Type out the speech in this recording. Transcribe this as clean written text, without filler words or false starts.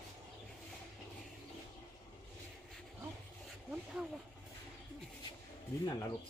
เอาน้ำเท่าอะ ลิ้นนั่นละลูก